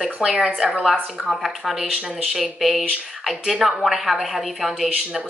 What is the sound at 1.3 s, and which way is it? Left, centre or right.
Speech, centre.